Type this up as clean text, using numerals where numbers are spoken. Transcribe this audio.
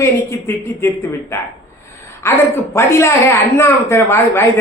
மேனிக்கு திட்டி தீர்த்து விட்டார். அதற்கு பதிலாக அண்ணா வாய்.